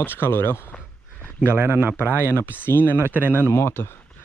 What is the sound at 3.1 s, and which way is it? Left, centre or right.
Speech, right.